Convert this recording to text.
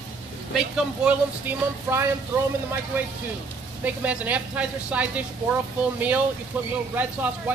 Bake them, boil them, steam them, fry them, throw them in the microwave too. Make them as an appetizer, side dish, or a full meal. You put a little red sauce, white.